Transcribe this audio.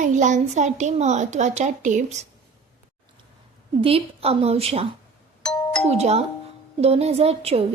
महिलांसाठी महत्त्वाच्या टिप्स. दीप अमावस्या पूजा 2024.